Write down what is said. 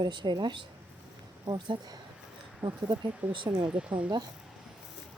Böyle şeyler. Ortak noktada pek buluşamıyoruz o konuda.